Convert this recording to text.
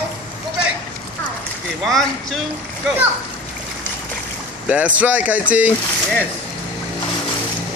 Go back. Okay, 1, 2, go. That's right, Kai Jing. Yes.